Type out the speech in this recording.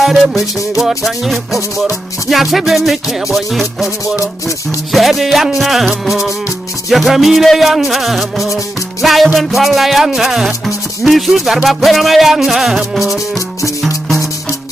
Are mishingota nyi komboro nyase bene chebo nyi komboro jedi yanga mom jekamile yanga mom laiben tolla yanga misu zarba kwerama yanga mom.